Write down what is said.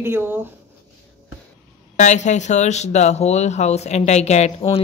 Video. Guys, I searched the whole house and I get only.